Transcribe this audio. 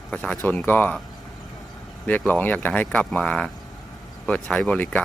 ประชาชนก็ เรียกร้องอยากจะให้กลับมา เปิดใช้บริการ